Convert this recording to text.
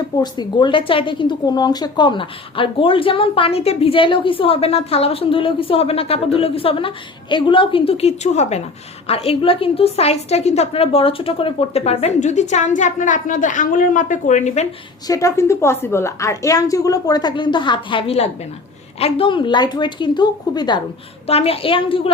পরছি, গোল্ডের চাইতে কিন্তু কোনো অংশে কম না। আর গোল্ড যেমন পানিতে ভিজাইলেও কিছু হবে না, থালা বাসন ধুলেও কিছু হবে না, কাপড় ধুলেও কিছু হবে না, এগুলোও কিন্তু কিচ্ছু হবে না। আর এগুলো কিন্তু সাইজটা কিন্তু আপনারা বড় ছোট করে পড়তে পারবেন। যদি চান যে আপনারা আপনাদের আঙুলের মাপে করে নেবেন, সেটাও কিন্তু পসিবল। আর এই আংটিগুলো পরে থাকলে কিন্তু হাত হ্যাভি লাগবে না, একদম লাইট ওয়েট, কিন্তু খুবই দারুণ। তো আমি এই আংটিগুলো।